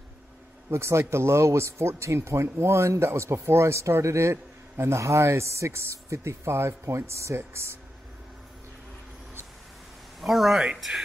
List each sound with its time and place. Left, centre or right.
0.7 s speech: right
10.2 s speech: centre